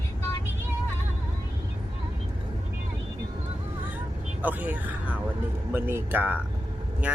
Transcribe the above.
โอเคค่ะ วันนี้มื้อนี้กะงา